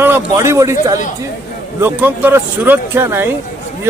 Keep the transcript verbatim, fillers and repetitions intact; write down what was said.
ବଢି ବଢି ଚାଲିଛି, ଲୋକଙ୍କର ସୁରକ୍ଷା ନାହିଁ।